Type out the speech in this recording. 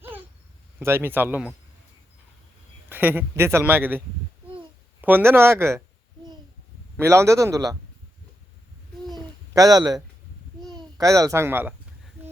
जाई, मी चाललो मग. दे चल माय दे फोन दे ना माग, मी लावून देतो ना तुला. काय झालं, काय झालं सांग मला.